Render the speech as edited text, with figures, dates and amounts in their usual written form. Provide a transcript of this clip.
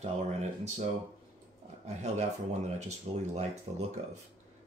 Dollar in it, and so I held out for one that I just really liked the look of.